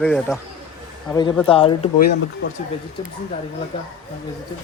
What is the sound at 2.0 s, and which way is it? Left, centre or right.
Speech, left.